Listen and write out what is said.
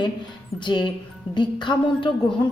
যে দীক্ষামন্ত্র গ্রহণ।